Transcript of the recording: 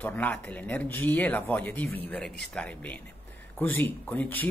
Tornate le energie, la voglia di vivere e di stare bene. Così, con il cibo.